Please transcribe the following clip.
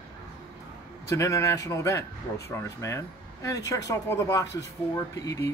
It's an international event, World's Strongest Man, and it checks off all the boxes for PED